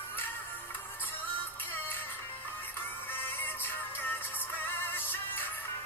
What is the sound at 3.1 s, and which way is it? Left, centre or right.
Music, left.